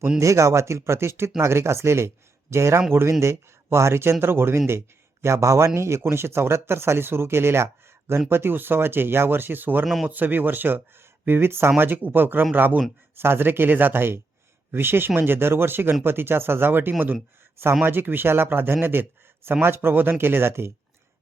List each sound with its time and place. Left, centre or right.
0.2 s speech: right
5.2 s speech: right
8.3 s speech: right
9.8 s speech: centre
10.1 s speech: right
11.3 s speech: right
11.8 s speech: right